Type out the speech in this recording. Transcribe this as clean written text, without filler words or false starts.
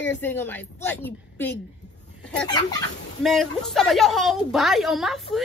You're sitting on my foot, you big heifer. Man, what you talking about? Your whole body on my foot?